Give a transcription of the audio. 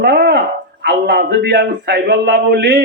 Allah asé de yián saibálla buli.